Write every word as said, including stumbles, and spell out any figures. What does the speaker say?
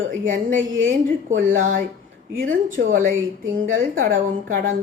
என்னை ஏன்று கொல்லாய் இருஞ்சோலை திங்கள் தடவும் கடந்த.